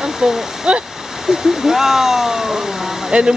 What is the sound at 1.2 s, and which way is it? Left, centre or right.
Speech, centre.